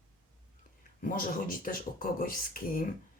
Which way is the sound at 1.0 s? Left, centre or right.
Left.